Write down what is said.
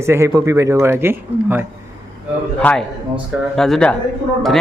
সেই পপী বাইদেউগৰাকী হয়। হাই। নমস্কাৰ। ৰাজুদা, ধুনীয়া।